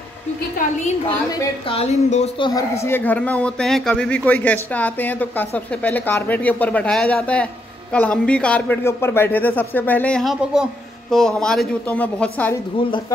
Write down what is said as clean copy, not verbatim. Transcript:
क्योंकि कालीन कारपेट कालीन दोस्तों हर किसी के घर में होते हैं। कभी भी कोई गेस्ट आते हैं तो सबसे पहले कारपेट के ऊपर बैठाया जाता है। कल हम भी कारपेट के ऊपर बैठे थे सबसे पहले यहाँ पर को, तो हमारे जूतों में बहुत सारी धूल धक्का।